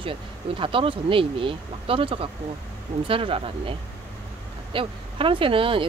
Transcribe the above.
이건 다 떨어졌네. 이미 막 떨어져 갖고 몸살을 앓았네. 파랑새는.